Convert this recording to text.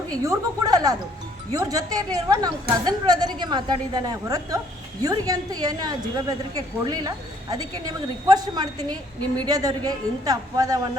ಇವ್ರಿಗೂ ಕೂಡ ಅಲ್ಲ, ಅದು ಇವ್ರ ಜೊತೆಯಲ್ಲಿರುವ ನಮ್ಮ ಕಸನ್ ಬ್ರದರಿಗೆ ಮಾತಾಡಿದ್ದಾನೆ ಹೊರತು ಇವ್ರಿಗಂತೂ ಏನು ಜೀವ ಬೆದರಿಕೆ ಕೊಡಲಿಲ್ಲ. ಅದಕ್ಕೆ ನಿಮಗೆ ರಿಕ್ವೆಸ್ಟ್ ಮಾಡ್ತೀನಿ, ನಿಮ್ಮ ಮೀಡಿಯಾದವ್ರಿಗೆ ಇಂಥ ಅಪವಾದವನ್ನು.